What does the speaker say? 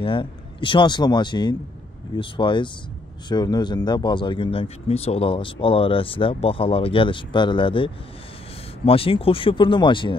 Ishonchli mashin 100% shu yerni o'zida bozor kundan kutmay savdolashib olaverasizlar, baholari kelishib beriladi. Mashin Qo'shko'pirni mashina.